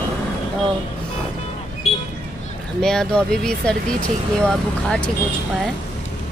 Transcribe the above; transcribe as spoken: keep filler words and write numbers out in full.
तो मैं तो अभी भी सर्दी ठीक नहीं हुआ, बुखार ठीक हो चुका है।